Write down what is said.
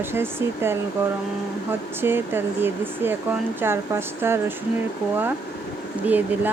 বসাইছি, তেল গরম হচ্ছে, তেল দিয়ে দিছি। এখন 4-5টা রসুনের কোয়া দিয়ে দিলাম।